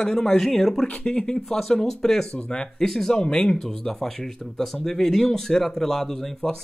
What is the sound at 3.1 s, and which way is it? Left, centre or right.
Speech, left.